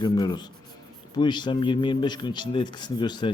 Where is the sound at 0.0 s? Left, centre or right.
Centre.